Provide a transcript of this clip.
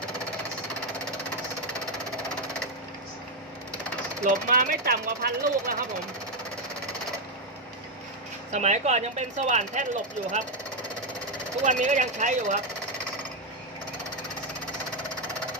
หลบมาไม่ต่ำกว่า1,000 ลูกแล้วครับผม สมัยก่อนยังเป็นสว่านแท่นหลบอยู่ครับ ทุกวันนี้ก็ยังใช้อยู่ครับ